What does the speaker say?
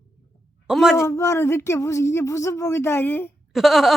엄마 엄마는 늦게 무슨 이게 무슨 복이다 이.